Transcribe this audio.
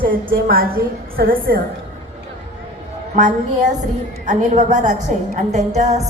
चे माजी सदस्य माननीय श्री अनिल बाबा राक्षे आणि त्यांच्या.